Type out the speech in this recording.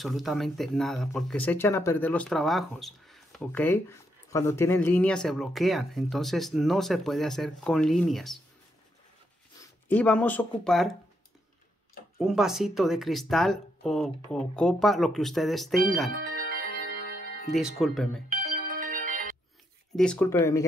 Absolutamente nada, porque se echan a perder los trabajos, ¿ok? Cuando tienen líneas se bloquean, entonces no se puede hacer con líneas. Y vamos a ocupar un vasito de cristal o copa, lo que ustedes tengan. Discúlpeme. Discúlpeme, mi